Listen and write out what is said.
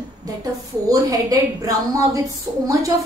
That a four-headed Brahma with so much of